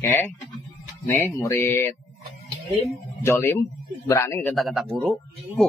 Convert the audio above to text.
Oke, nih murid Jolim berani ngegentak-gentak guru.